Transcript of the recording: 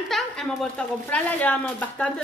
Hemos vuelto a comprarla, llevamos bastante.